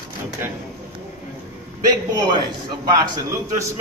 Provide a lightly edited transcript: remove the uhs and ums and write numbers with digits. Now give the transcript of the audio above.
Okay. Big boys of boxing, Luther Smith.